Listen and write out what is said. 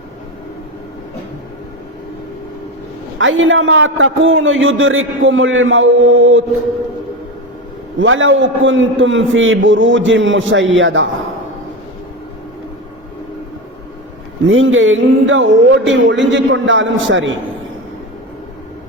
ஐனமா தகூனு யுத்ரிக்குமுல் மௌத் வலவ் குன்தும் ஃபீ புரூஜின் முஷையதா. நீங்க எங்க ஓடி ஒளிஞ்சு கொண்டாலும் சரி,